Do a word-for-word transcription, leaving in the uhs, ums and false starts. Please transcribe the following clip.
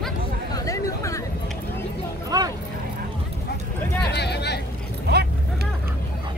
Lên nữa mà.